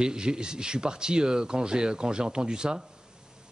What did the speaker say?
Je suis parti quand j'ai entendu ça.